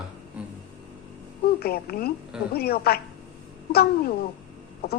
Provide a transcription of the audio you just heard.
อู้แบบนี้ อยู่ผู้เดียวไป บ่ต้องอยู่ ก็